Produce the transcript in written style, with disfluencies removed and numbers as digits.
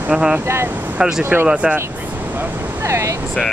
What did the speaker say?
He does. How does he feel about that? It's all right.